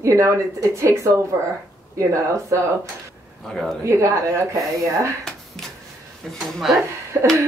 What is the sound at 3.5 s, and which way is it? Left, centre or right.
Speech, centre.